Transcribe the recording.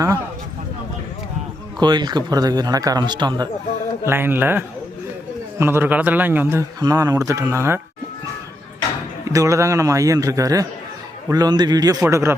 கோயிலுக்கு போகிறதுக்கு நடக்க ஆரம்பிச்சிட்டோம். அந்த லைனில் முன்னொரு காலத்துலலாம் இங்கே வந்து அன்னதானம் கொடுத்துட்டு இருந்தாங்க. இது உள்ளதாங்க நம்ம ஐயன் இருக்கார். உள்ளே வந்து வீடியோ ஃபோட்டோகிராஃப்.